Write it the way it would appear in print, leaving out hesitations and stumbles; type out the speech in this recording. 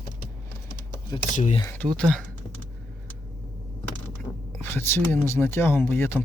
Працює тут. Працює, ну, з натягом, бо є там.